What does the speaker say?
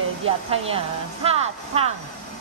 네 아탕이야. 사탕.